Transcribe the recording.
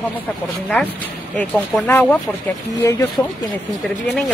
Vamos a coordinar con Conagua, porque aquí ellos son quienes intervienen.